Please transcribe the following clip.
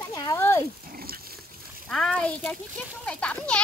Cả nhà ơi. Đây, cho chiếc chiếc xuống đây tắm nha.